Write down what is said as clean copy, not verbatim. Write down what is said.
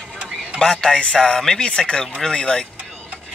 Batay sa, maybe it's like a really like.